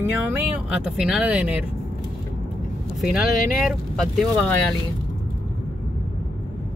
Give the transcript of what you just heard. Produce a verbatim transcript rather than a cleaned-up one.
Cuñado mío hasta finales de enero. A finales de enero partimos para Hialeah.